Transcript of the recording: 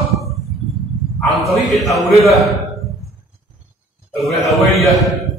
عن طريق الاورده الرئويه.